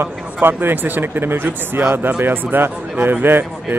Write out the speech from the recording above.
Farklı renk seçenekleri mevcut. Siyahı da, beyazı da ve